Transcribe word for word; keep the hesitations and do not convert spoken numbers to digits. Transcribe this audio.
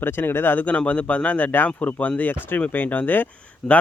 பிரச்சனை கிடையாது. அதுக்கும் நம்ம வந்து பார்த்தீங்கன்னா இந்த டேம் ப்ரூஃப் வந்து எக்ஸ்ட்ரீம் பெயிண்ட் வந்து.